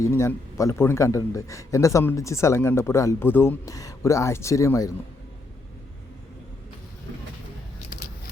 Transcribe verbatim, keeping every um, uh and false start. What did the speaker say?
ഞാൻ പലപ്പോഴും കണ്ടിട്ടുണ്ട്. എന്നെ സംബന്ധിച്ച് സ്ഥലം കണ്ടപ്പോൾ ഒരു അത്ഭുതവും ഒരു ആശ്ചര്യമായിരുന്നു.